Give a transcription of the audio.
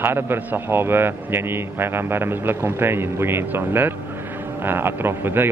Har bir sahoba, ya'ni payg'ambarimiz bilan companion bo'lgan insonlar atrofida.